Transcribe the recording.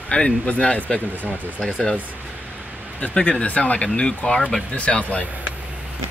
I was not expecting to sound like this. Like I said, I was expecting it to sound like a new car, but this sounds like